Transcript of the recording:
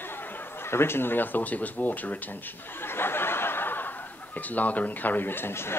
Originally, I thought it was water retention. It's lager and curry retention.